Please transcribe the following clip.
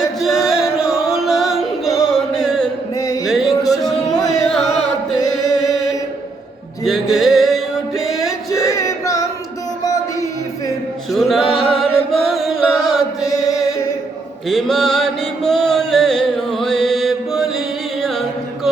রণাঙ্গনের নেই সময় হাতে, জেগে উঠেছে ভ্রান্তবাদী ফের সোনার বাংলাতে। ইমানি বলে হয়ে বলিয়া।